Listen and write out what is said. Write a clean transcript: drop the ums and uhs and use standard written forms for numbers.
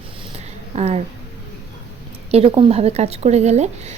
আর এরকমভাবে কাজ করে গেলে।